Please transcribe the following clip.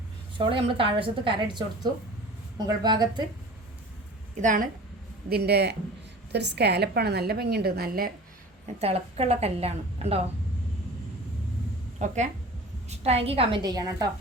Shawl നമ്മൾ താഴ്വശത്ത് കരടിച്ചു കൊടുത്തു. മുകൾ ഭാഗത്ത് ഇതാണ് ഇതിന്റെ, ഇതൊരു സ്കാലപ്പാണ്. നല്ല ഭംഗിയുണ്ട്, നല്ല തിളക്കമുള്ള കല്ലാണ് കണ്ടോ. ഓക്കെ, ഇഷ്ടമായെങ്കിൽ കമൻറ്റ് ചെയ്യണം കേട്ടോ.